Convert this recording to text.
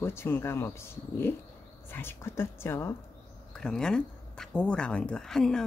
증감 없이 40코 떴죠. 그러면 5라운드 한.